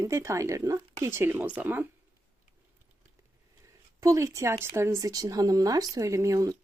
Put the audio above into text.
Detaylarına geçelim o zaman. Pul ihtiyaçlarınız için hanımlar, söylemeyi unuttum.